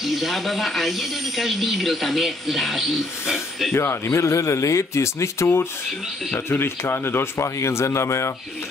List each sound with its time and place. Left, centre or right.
0.0 s speech: centre
3.7 s a man's voice: left
6.3 s speech: left
7.4 s a man's voice: left